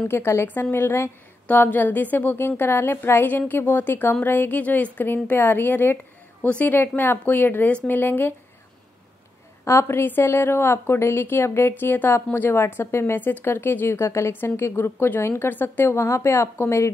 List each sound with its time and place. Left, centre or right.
0.1 s a woman's voice: left
1.5 s a woman's voice: left
9.7 s a woman's voice: left